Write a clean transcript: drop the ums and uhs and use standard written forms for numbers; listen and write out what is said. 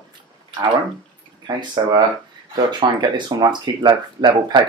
Aaron. Okay, so got to try and get this one right to keep level pegged.